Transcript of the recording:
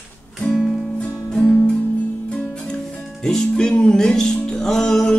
Ich bin nicht